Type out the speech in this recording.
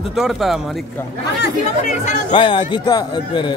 Tu torta, marica. Vaya, aquí está. Espere.